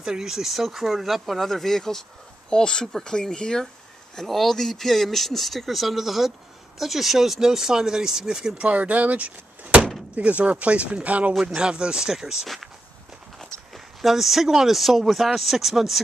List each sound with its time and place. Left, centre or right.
0.0 s speech: centre
8.6 s speech: right
11.4 s speech: centre